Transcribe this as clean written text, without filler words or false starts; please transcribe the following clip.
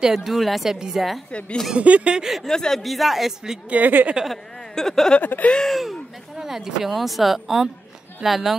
C'est doux là, c'est bizarre. C'est bizarre. Non, c'est bizarre à expliquer. Mais quelle est la différence entre la langue